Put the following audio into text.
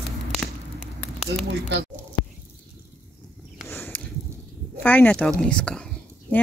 Ten mój Fajne to ognisko. Nie?